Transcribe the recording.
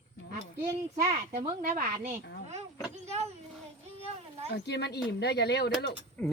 อ่ะกินซะแต่มึงนะบาทนี่ เอา กินเยอะกินเยอะ เออกินมันอิ่มเด้ออย่าเร็วเด้อลูก